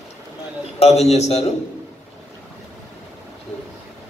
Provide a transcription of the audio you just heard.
ప్రార్థన చేశారు.